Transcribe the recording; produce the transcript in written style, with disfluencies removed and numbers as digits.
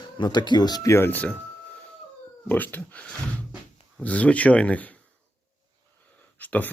На такі ось п'яльця. Бачите, звичайних.